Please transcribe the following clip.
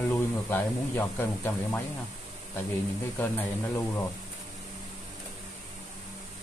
Lui ngược lại, em muốn dò kênh 100 lẻ mấy ha, tại vì những cái kênh này em đã lưu rồi.